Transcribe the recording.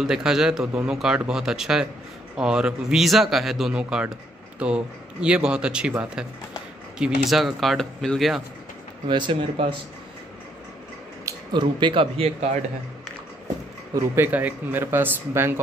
देखा जाए तो दोनों कार्ड बहुत अच्छा है और वीज़ा का है दोनों कार्ड, तो ये बहुत अच्छी बात है कि वीज़ा का कार्ड मिल गया। वैसे मेरे पास रुपे का भी एक कार्ड है, रुपे का एक मेरे पास बैंक।